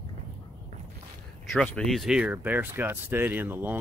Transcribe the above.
Trust me, he's here. Bearscott Stadium, the long